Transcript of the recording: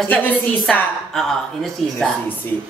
Basta inusisa. Oo, inusisa. Inusisi.